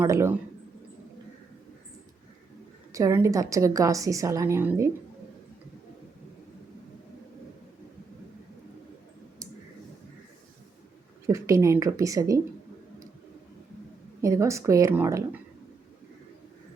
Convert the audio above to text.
Model చూడండి, దచ్చగా గాజు సీసా అలానే ఉంది. 59 రూపీస్ అది. ఇదిగో స్క్వేర్ మోడల్.